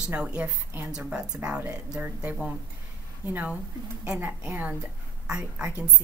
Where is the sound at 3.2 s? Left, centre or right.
Centre.